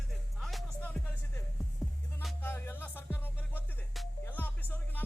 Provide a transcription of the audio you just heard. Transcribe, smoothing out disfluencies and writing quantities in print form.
ನಾವೇ ಪ್ರಸ್ತಾವನೆ ಕಳಿಸಿದ್ದೇವೆ. ಇದು ನಮ್ಮ ಎಲ್ಲ ಸರ್ಕಾರ ನೌಕರಿಗೆ ಗೊತ್ತಿದೆ. ಎಲ್ಲ ಆಫೀಸರ್ಗೆ.